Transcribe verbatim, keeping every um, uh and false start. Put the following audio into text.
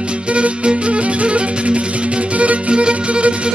(no speech)